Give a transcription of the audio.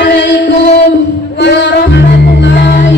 Assalamualaikum warahmatullahi.